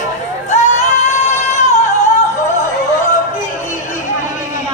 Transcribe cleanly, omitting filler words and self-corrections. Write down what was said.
For me.